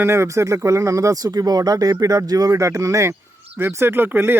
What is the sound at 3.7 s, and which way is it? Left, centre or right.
Speech, right.